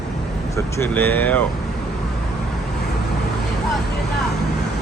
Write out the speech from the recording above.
สดชื่นแล้ว พ่อซื้อแล้ว